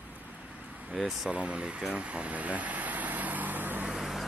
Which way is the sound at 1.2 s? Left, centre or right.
Right.